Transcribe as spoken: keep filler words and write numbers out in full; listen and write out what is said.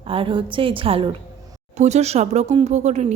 আর হচ্ছে এই ঝালর। পুজোর সব রকম উপকরণই।